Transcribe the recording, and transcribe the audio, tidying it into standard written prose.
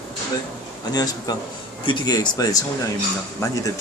네, 안녕하십니까. 뷰티계 엑스파일 창원장입니다. 많이들.